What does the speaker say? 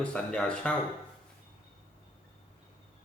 สัญญาเช่า